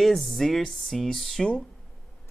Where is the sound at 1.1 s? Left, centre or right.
Centre.